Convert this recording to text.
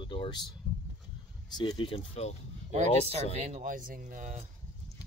The doors. See if you can fill. Or I just start vandalizing the.